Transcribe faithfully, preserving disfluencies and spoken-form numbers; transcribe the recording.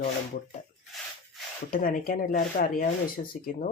പുട്ട്. പുട്ട് നനയ്ക്കാൻ എല്ലാവർക്കും അറിയാമെന്ന് വിശ്വസിക്കുന്നു.